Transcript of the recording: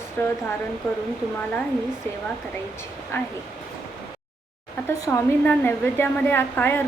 वस्त्र धारण करून तुम्हाला ही सेवा करायची आहे. आता स्वामींना नैवेद्यामध्ये काय?